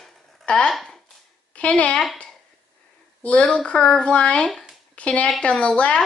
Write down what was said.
Up, connect, little curve line, connect on the left.